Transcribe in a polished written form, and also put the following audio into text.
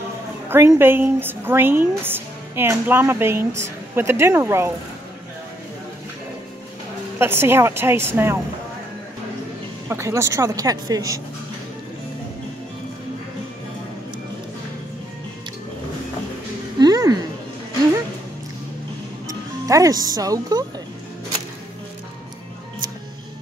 Green beans, greens, and lima beans with a dinner roll. Let's see how it tastes now. Okay, let's try the catfish. Mmm. That is so good.